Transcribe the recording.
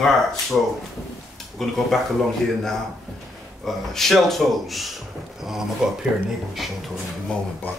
Alright, so we're gonna go back along here now. Shell toes. I've got a pair of neighborhood shell toes at the moment, but